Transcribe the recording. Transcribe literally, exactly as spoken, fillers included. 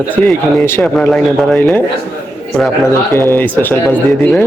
এখানে এসে আপনার লাইনে দাঁড়াইলে ওরা আপনাদেরকে স্পেশাল বাস দিয়ে দিবে।